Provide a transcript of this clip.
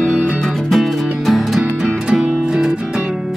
(no speech)